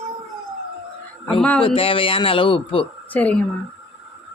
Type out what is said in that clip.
அம்மா உப்பு தேவையான அளவு உப்பு. சரிங்கம்மா.